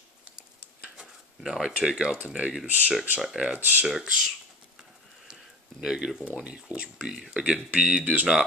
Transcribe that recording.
Now I take out the negative 6. I add 6. Negative 1 equals b. Again, b is not